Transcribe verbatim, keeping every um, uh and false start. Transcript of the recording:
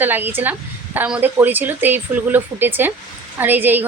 লাগিয়েছিলাম, তার মধ্যে করেছিল, তো এই ফুলগুলো ফুটেছে। আর এই যে এই।